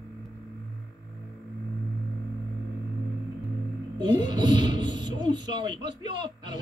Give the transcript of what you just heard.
Oops, so sorry. Must be off. How do